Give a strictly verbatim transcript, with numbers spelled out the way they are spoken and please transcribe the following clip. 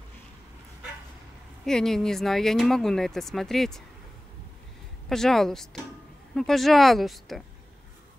Я не, не знаю, я не могу на это смотреть. Пожалуйста. Ну, пожалуйста.